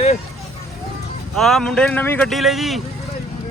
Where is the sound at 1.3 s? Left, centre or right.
Centre.